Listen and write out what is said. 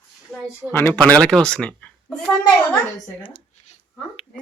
అన్ని పండగలకే వస్తున్నాయి. వస్తుంది కదా.